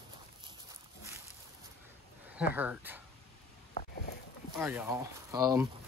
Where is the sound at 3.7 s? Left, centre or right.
Left.